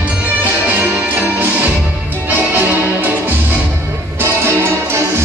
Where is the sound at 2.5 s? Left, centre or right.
Right.